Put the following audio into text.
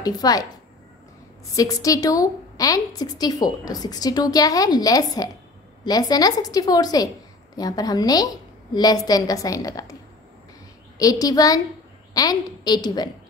45, 62 and 64। तो 62 क्या है, लेस है, लेस है ना 64 से, तो यहाँ पर हमने लेस देन का साइन लगा दिया। 81 एंड 81।